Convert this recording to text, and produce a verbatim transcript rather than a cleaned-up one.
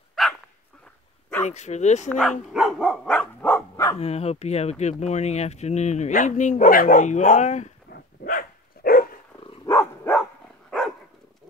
Thanks for listening. I hope you have a good morning, afternoon, or evening, wherever you are.